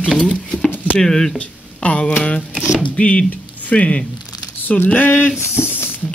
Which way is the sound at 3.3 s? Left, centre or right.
Left.